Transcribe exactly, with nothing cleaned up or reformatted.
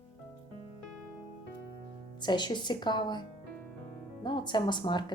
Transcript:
Це щось цікаве. Ну, це мас-маркет.